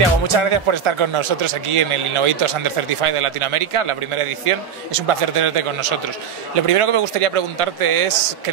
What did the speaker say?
Muchas gracias por estar con nosotros aquí en el Innovators Under 35 de Latinoamérica, la primera edición. Es un placer tenerte con nosotros. Lo primero que me gustaría preguntarte es qué